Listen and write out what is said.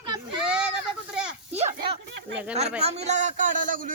लग्न बाई. काढा लागलो.